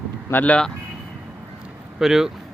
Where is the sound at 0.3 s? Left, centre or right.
Left.